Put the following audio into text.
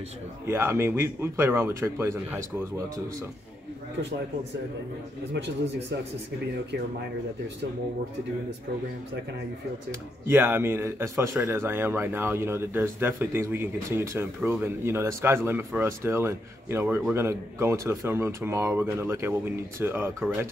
Yeah, I mean, we played around with trick plays in high school as well, too. So. Coach Leipold said that, as much as losing sucks, this can be an okay reminder that there's still more work to do in this program. Is that kind of how you feel too? Yeah, I mean, as frustrated as I am right now, you know, there's definitely things we can continue to improve, and, you know, the sky's the limit for us still. And, you know, we're going to go into the film room tomorrow. We're going to look at what we need to correct.